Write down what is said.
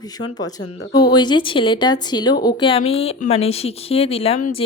ভীষণ পছন্দ। তো ওই যে ছেলেটা ছিল ওকে আমি মানে শিখিয়ে দিলাম যে।